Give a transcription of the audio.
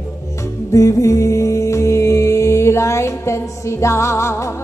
Viví la intensidad.